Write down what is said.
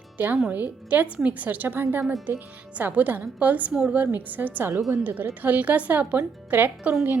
त्यामुळे त्याच मिक्सरच्या भांड्यामध्ये साबुदाणा पल्स मोडवर मिक्सर चालू बंद करत हलकासा आपण क्रॅक करून घेणार.